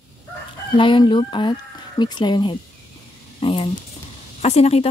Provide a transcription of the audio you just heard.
Lion Loop at Mixed Lionhead. Ayan. Kasi nakita